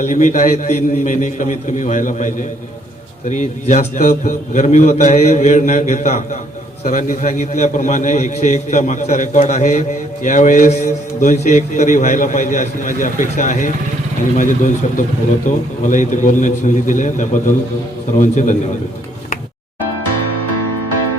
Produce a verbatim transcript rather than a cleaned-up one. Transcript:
Limit आहे तीन महिने कमीत कमी व्हायला पाहिजे. तरी जास्त गरमी होत आहे, वेळ न घेता सरांनी सांगितल्याप्रमाणे एकशे एकचा मागचा रेकॉर्ड आहे, यावेळेस दोनशे एक तरी व्हायला पाहिजे अशी माझी अपेक्षा आहे आणि माझे दोन शब्द बोलवतो. मला इथे बोलण्याची संधी दिली त्याबद्दल सर्वांचे धन्यवाद.